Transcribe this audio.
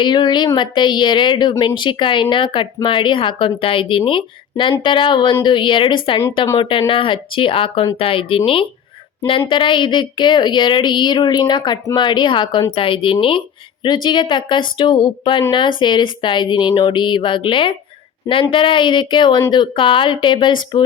ಬೆಳ್ಳುಳ್ಳಿ ಮತ್ತು 2 ಮೆಣಸಿಕಾಯಿನ ಕಟ್ ಮಾಡಿ ಹಾಕೊತಾ ಇದ್ದೀನಿ. ನಂತರ ಒಂದು 2 ಸಣ್ಣ ಟೊಮೊಟೊನ ಹಚ್ಚಿ ಹಾಕೊತಾ ಇದ್ದೀನಿ. ನಂತರ ಇದಕ್ಕೆ 2 ಈರುಳ್ಳಿನ ಕಟ್ ಮಾಡಿ ಹಾಕೊತಾ ಇದ್ದೀನಿ. ರುಚಿಗೆ ತಕ್ಕಷ್ಟು ಉಪ್ಪನ್ನು ಸೇರಿಸ್ತಾ ಇದ್ದೀನಿ ನೋಡಿ ಇವಾಗಲೇ. ನಂತರ ಇದಕ್ಕೆ ಒಂದು 1/4 ಟೇಬಲ್ ಸ್ಪೂನ್.